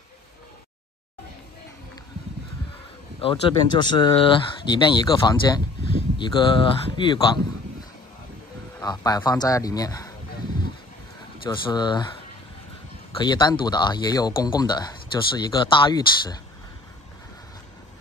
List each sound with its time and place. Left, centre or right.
3.2 s speech: centre
8.7 s speech: centre
11.4 s speech: centre
13.1 s speech: centre